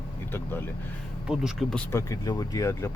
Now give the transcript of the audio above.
і так далі. Подушки безпеки для водія, для